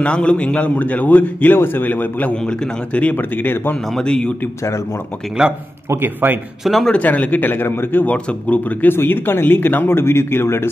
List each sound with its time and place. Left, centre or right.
0.0 s a man's voice: centre
5.4 s a man's voice: centre
5.9 s speech: right
6.6 s a man's voice: centre
6.9 s a man's voice: left